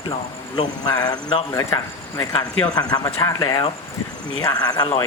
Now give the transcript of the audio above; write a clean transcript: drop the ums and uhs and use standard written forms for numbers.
ลองลงมานอกเหนือจากในการเที่ยวทางธรรมชาติแล้ว มีอาหารอร่อย